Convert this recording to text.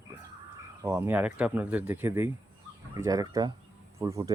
ও, আমি আরেকটা আপনাদের দেখে দিই। এই যে আরেকটা ফুল ফুটে।